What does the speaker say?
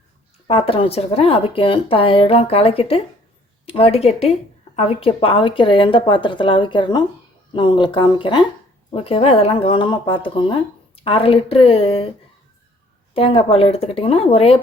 பாத்திரம் வச்சுருக்கிறேன். அவிக்க இடம் கலக்கிட்டு வடிகட்டி அவிக்கிற எந்த பாத்திரத்தில் அவிக்கிறனோ நான் உங்களுக்கு காமிக்கிறேன். ஓகேவா? அதெல்லாம் கவனமாக பார்த்துக்கோங்க. 1/2 லிட்ரு தேங்காய் பால் எடுத்துக்கிட்டிங்கன்னா ஒரே